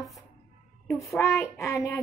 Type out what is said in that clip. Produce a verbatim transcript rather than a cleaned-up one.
To fry an egg.